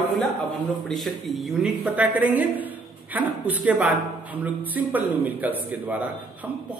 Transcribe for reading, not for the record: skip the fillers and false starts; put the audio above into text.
Formula. अब हम लोग प्रेशर की यूनिट पता करेंगे, है ना। उसके बाद हम लोग सिंपल न्यूमेरिकल्स के द्वारा हम।